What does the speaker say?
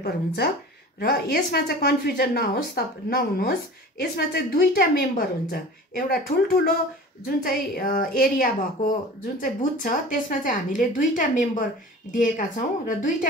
हुन्छ र यसमा चाहिँ कन्फ्युजन नहोस्, नहुनुहोस्। यसमा चाहिँ दुईटा मेम्बर हुन्छ। एउटा ठुल्ठुलो जुन चाहिँ एरिया भएको जुन चाहिँ बुथ छ, त्यसमा चाहिँ हामीले दुईटा मेम्बर दिएका छौँ र दुईटा।